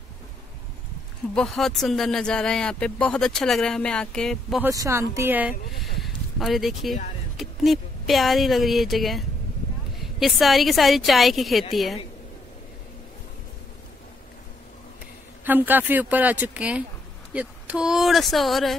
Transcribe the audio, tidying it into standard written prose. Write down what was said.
बहुत सुंदर नज़ारा है यहाँ पे, बहुत अच्छा लग रहा है हमें आके, बहुत शांति है। और ये देखिए कितनी प्यारी लग रही है जगह। ये सारी की सारी चाय की खेती है। हम काफी ऊपर आ चुके हैं, ये थोड़ा सा और है।